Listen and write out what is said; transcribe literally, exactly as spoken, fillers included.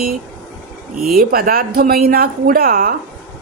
ఏ పదార్థమైనా కూడా.